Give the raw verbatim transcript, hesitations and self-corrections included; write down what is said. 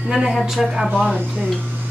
And then they had Chuck, I bought them too.